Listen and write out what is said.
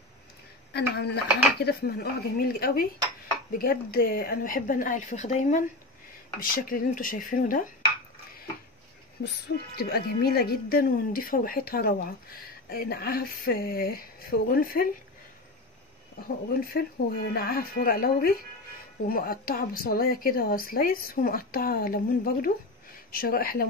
أنا عم نقعها كده في منقوع جميل قوي بجد. أنا بحب انقع الفراخ دايما بالشكل اللي انتوا شايفينه ده. بصوا بتبقى جميلة جدا ونضيفه وريحتها روعه. نقعها في قرنفل اهو، قرنفل، ونقعها في ورق لوري، ومقطعه بصلايه كده سلايس، ومقطعه ليمون برضو شرائح ليمون.